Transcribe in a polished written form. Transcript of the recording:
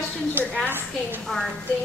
Questions you're asking are things.